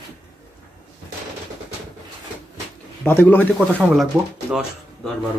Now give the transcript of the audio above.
বাতিগুলো হইতে কত সময় লাগবে? 10-12।